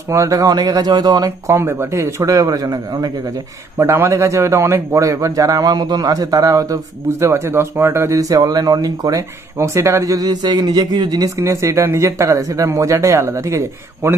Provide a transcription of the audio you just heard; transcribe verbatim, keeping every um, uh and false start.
পনেরো টাকা অনেকের কাছে হয়তো অনেক কম ব্যাপার, ঠিক আছে, ছোটো ব্যাপার আছে অনেক অনেকের কাছে, বাট আমাদের কাছে হয়তো অনেক বড় ব্যাপার। যারা আমার মতন আছে তারা হয়তো বুঝতে পারছে, দশ পনেরো টাকা যদি সে অনলাইন আর্নিং করে এবং সে টাকা দিয়ে যদি সে নিজে কিছু জিনিস কিনে, সেটা নিজের টাকা দেয়, সেটার মজাটাই আলাদা, ঠিক আছে। কোনো।